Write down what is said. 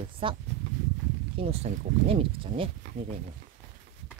さあ、木の下に行こうかね、ミルクちゃんね。濡れね。